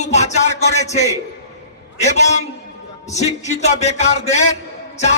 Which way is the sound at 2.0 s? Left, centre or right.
Left.